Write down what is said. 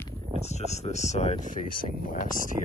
It's just this side facing west here.